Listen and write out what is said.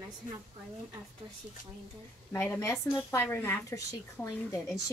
Mess in the playroom after she cleaned it. Made a mess in the playroom after she cleaned it. And she